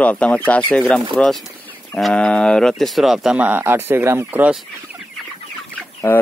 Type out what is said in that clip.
हप्तामा 400 ग्राम क्रस र तेस्रो हप्तामा 800 ग्राम क्रस।